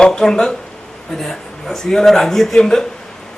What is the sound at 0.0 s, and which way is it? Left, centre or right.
A man's voice, centre.